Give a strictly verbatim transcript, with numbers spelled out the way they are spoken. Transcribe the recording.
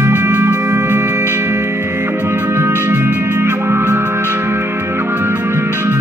(no speech)